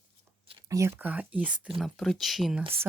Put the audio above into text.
Яка істинна причина?